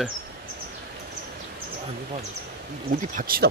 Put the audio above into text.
와, 이거 봐. 어디 밭이다.